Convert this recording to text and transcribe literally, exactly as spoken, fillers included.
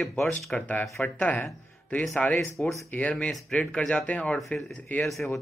Burst करता है, फटता है, तो ये सारे स्पोर्स एयर में स्प्रेड कर जाते हैं और फिर एयर से होते।